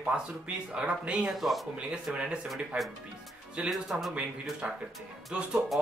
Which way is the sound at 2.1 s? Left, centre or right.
Right.